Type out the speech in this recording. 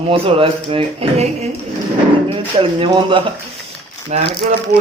മോസോടെ ice cream തെളിഞ്ഞ മോന്താ. മാമയ്ക്ക് ഇവിടെ.